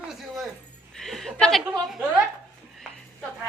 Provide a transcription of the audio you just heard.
พากัน